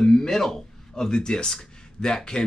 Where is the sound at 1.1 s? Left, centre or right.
Left.